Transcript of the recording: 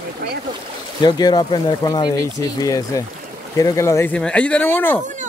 Yo quiero aprender con la Daisy, fíjese. Quiero que la Daisy me... ¡Ahí tenemos uno!